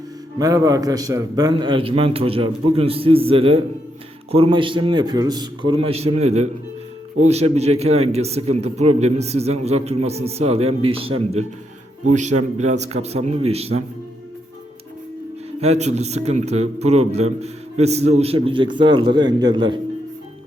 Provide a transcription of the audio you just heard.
Merhaba arkadaşlar, ben Ercüment Hoca. Bugün sizlere koruma işlemini yapıyoruz. Koruma işlemi nedir? Oluşabilecek herhangi sıkıntı, problemin sizden uzak durmasını sağlayan bir işlemdir. Bu işlem biraz kapsamlı bir işlem. Her türlü sıkıntı, problem ve size oluşabilecek zararları engeller.